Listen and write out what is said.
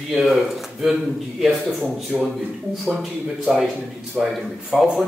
Wir würden die erste Funktion mit u von t bezeichnen, die zweite mit v von